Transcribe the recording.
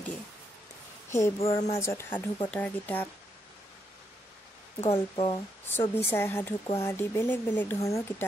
দিয়ে। সেইবোৰৰ মাজত সাধুকথাৰ কিতাপ, গল্প, ছবি চাই সাধু কোৱা আদি বেলেগ বেলেগ ধৰণৰ কিতাপ।